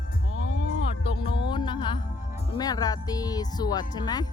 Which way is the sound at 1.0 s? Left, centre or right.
Centre.